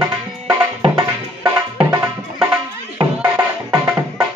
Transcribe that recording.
(no speech)